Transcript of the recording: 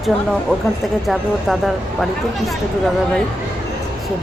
জন্য ওখান থেকে যাবে ওর দাদার বাড়িতে, পিসতুতো দাদার বাড়ি। সে।